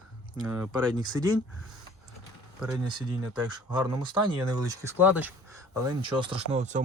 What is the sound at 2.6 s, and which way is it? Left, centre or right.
Speech, centre.